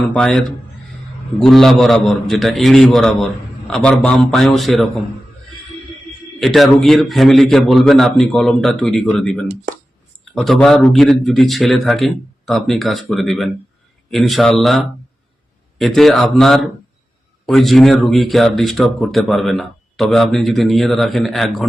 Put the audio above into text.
পায়ের গুল্লা বরাবর, যেটা এড়ি বরাবর, আবার বাম পায়েও সেরকম। এটা রুগীর ফ্যামিলিকে বলবেন, আপনি কলমটা তৈরি করে দিবেন, অথবা রুগীর যদি ছেলে থাকে তো আপনি কাজ করে দিবেন। ইনশাআল্লাহ এতে আপনার ওই জিনের রুগীকে আর ডিস্টার্ব করতে পারবে না। তবে আপনি যদি নিয়ে রাখেন 1 ঘন্টা।